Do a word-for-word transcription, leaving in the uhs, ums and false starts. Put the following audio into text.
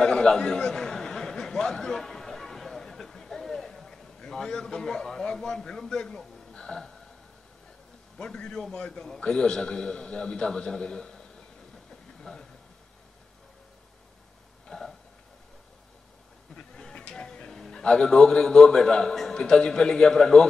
गाल दी। बात करो भगवान फिल्म देख लो। बट गिरियो मायता करियो सा करियो अमिताभ बच्चन करियो। आगे डोकरी के दो बेटा, पिताजी पहले गया पर डोकरी।